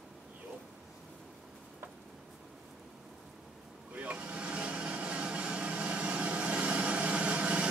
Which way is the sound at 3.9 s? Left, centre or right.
Right.